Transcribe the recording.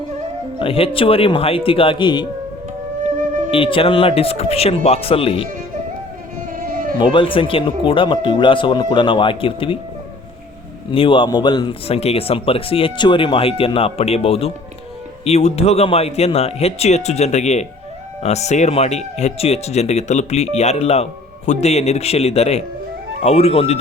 ಹೆಚ್ಚುವರಿ ಮಾಹಿತಿಗಾಗಿ ಈ ಚಾನಲ್ನ ಡಿಸ್ಕ್ರಿಪ್ಷನ್ ಬಾಕ್ಸಲ್ಲಿ ಮೊಬೈಲ್ ಸಂಖ್ಯೆಯನ್ನು ಕೂಡ ಮತ್ತು ವಿಳಾಸವನ್ನು ಕೂಡ ನಾವು ಹಾಕಿರ್ತೀವಿ. ನೀವು ಆ ಮೊಬೈಲ್ ಸಂಖ್ಯೆಗೆ ಸಂಪರ್ಕಿಸಿ ಹೆಚ್ಚುವರಿ ಮಾಹಿತಿಯನ್ನು ಪಡೆಯಬಹುದು. ಈ ಉದ್ಯೋಗ ಮಾಹಿತಿಯನ್ನು ಹೆಚ್ಚು ಹೆಚ್ಚು ಜನರಿಗೆ ಶೇರ್ ಮಾಡಿ, ಹೆಚ್ಚು ಹೆಚ್ಚು ಜನರಿಗೆ ತಲುಪಲಿ. ಯಾರೆಲ್ಲ ಹುದ್ದೆಯ ನಿರೀಕ್ಷೆಯಲ್ಲಿದ್ದಾರೆ ಅವರಿಗೊಂದು.